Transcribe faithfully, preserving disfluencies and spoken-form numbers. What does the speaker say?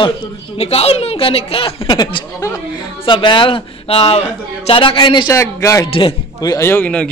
Nikaon nung gani ka. Sabel, uh, tsada kay ni siya garden. Uy, ayaw ina.